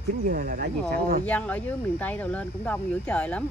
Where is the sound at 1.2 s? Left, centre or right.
Centre.